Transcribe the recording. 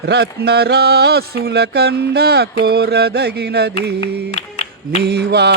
రత్నరాసుల కన్నా కోరదగినది. నీవా.